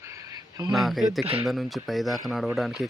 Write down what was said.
నాకైతే కింద నుంచి పైదాకా నడవడానికి.